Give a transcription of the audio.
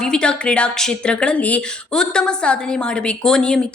ವಿವಿಧ ಕ್ರೀಡಾ ಕ್ಷೇತ್ರಗಳಲ್ಲಿ ಉತ್ತಮ ಸಾಧನೆ ಮಾಡಬೇಕು. ನಿಯಮಿತ.